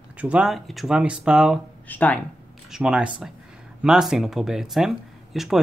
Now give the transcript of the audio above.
התשובה היא תשובה מספר 2, 18. מה עשינו פה בעצם? יש פה